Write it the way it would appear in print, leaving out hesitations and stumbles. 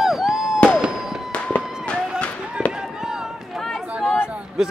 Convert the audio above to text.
Ține.